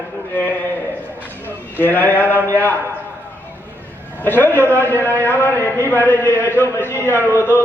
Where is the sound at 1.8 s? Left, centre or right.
Left.